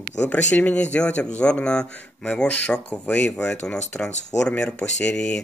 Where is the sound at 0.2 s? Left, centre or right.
Left.